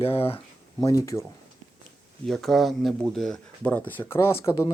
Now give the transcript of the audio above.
Для манікюру, яка не буде братися краска до.